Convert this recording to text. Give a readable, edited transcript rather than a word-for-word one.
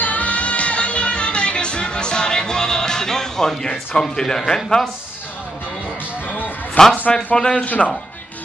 Und jetzt kommt hier der Rennpass. Fahrzeit von Elschenau.